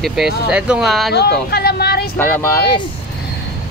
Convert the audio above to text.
Pesos. Ito nga ano to? Calamares Calamares. natin.